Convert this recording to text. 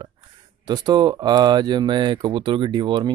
दोस्तों आज मैं कबूतरों की डिवॉर्मिंग।